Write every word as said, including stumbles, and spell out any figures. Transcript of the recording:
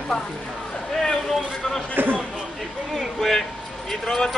È un uomo che conosce il mondo e comunque i trovatori.